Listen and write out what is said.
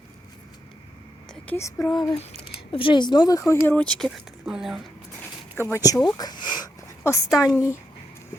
Такі справи. Вже із нових огірочків. Тут у мене он кабачок останній.